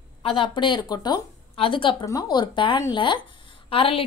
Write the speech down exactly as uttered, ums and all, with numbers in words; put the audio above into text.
அது அப்படியே இருக்கட்டும். அதுக்கப்புறமா ஒரு பேனில் அரை.